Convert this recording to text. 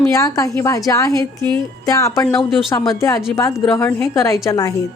या काही भाज्या आहेत की त्या आपण 9 दिवसामध्ये अजिबात ग्रहण हे करायच्या नाहीत.